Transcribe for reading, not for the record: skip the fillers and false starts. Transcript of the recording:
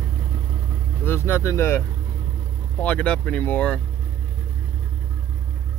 So there's nothing to clog it up anymore.